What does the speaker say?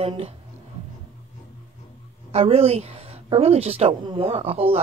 I really just don't want a whole lot.